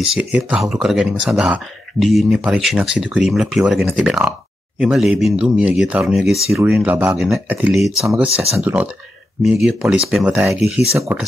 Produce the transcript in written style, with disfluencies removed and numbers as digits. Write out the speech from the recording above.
පොලිසිය එය තහවුරු කර ගැනීම සඳහා DNA පරීක්ෂණයක් සිදු කිරීමට පියවර ගෙන තිබෙනවා. එම ලේ බින්දු මියගිය තරුණියගේ සිරුරෙන් ලබාගෙන ඇති ලේත් සමග සැසඳුනොත් මියගිය පොලිස් පෙම්වතාගේ හිස කොටස.